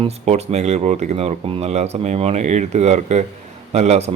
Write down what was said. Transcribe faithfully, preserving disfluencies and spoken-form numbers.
Sports മേഖലയിൽ പ്രവർത്തിക്കുന്നവർക്കും നല്ല സമയമാണ്. എഴുത്തുകാർക്ക് നല്ല സമയം.